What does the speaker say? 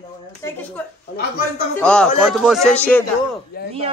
Tem que escolher. Agora então. Ó, quando você chegou. Minha.